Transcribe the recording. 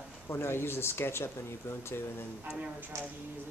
Well, no, I use the SketchUp and Ubuntu, and then I've never tried to use it.